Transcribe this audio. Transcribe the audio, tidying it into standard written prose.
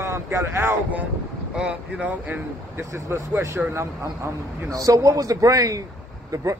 Got an album, you know, and just this little sweatshirt, and I'm, you know. So what was the brain?